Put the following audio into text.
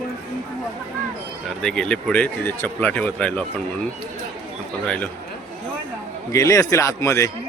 तर ते गेले पुढे, तिथे चपला ठेवत राहिलो आपण म्हणून आपण राहिलो. गेले असतील आतमध्ये.